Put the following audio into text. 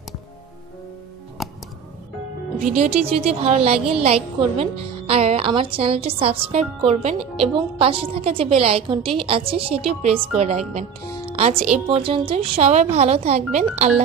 ভিডিওটি যদি ভালো লাগে লাইক করবেন আর আমার চ্যানেলটি সাবস্ক্রাইব করবেন এবং পাশে থাকা যে বেল আইকনটি আছে সেটিও প্রেস করে রাখবেন। আজ এ পর্যন্ত, সবাই ভালো থাকবেন। আল্লাহ।